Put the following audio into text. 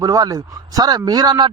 లేదు. సరే మీరన్నట్టు.